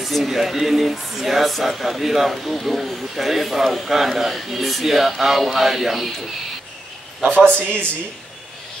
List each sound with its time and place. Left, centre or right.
0.0 s speech: centre
7.2 s a man's voice: right